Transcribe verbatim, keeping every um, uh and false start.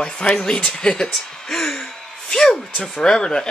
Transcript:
I finally did it. Phew! Took forever to